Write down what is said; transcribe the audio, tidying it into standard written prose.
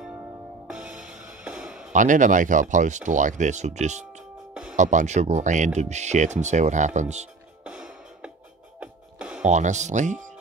I need to make a post like this with just a bunch of random shit and see what happens. Honestly?